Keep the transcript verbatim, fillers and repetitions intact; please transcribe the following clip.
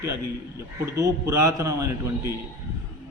అది ఎప్పుడుదో పురాతనమైనటువంటి.